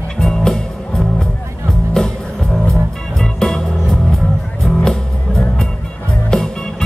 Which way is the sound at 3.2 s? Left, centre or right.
Centre.